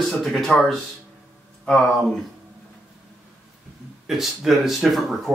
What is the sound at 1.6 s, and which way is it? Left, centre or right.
Speech, centre.